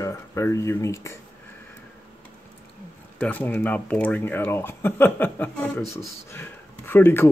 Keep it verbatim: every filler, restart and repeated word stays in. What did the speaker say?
Uh, very unique. Definitely not boring at all. This is pretty cool.